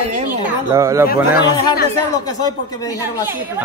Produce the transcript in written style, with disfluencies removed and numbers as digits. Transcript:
Lo ponemos. Voy a dejar de ser lo que soy porque me dijeron así.